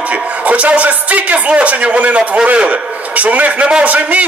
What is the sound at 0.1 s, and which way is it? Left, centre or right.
A man's voice, right.